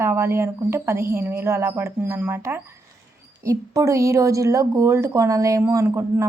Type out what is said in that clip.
కావాలి అనుకుంటే 15,000 అలా పడుతుందన్నమాట. ఇప్పుడు ఈ రోజుల్లో గోల్డ్ కొనలేము అనుకుంటున్నాం.